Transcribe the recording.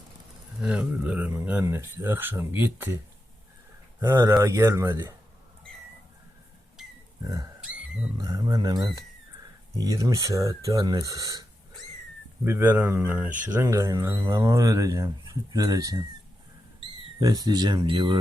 Yavrularımın annesi akşam gitti. Hala gelmedi. Vallahi hemen hemen 20 saatte annesiz. Biberonla, şırıngayla mama vereceğim, süt vereceğim, besleyeceğim diye.